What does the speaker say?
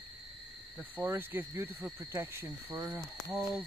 The forest gives beautiful protection for a whole